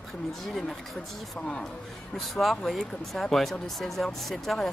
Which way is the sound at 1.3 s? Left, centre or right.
Centre.